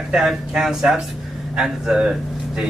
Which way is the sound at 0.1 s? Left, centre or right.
Centre.